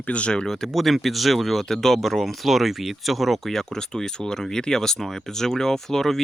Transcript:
Підживлювати? Будемо підживлювати добривом Флоровіт. Цього року я користуюсь Флоровіт, я весною підживлював Флоровіт.